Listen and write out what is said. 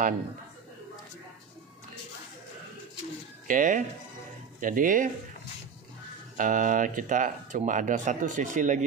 Okey. Jadi kita cuma ada satu sesi lagi.